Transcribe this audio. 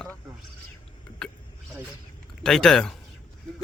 ടൈറ്റായോ?